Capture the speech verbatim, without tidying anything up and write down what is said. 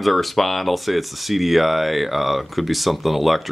I respond, I'll say it's the C D I, uh, could be something electrical.